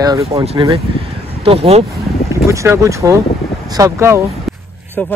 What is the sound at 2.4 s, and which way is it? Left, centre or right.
Speech, centre.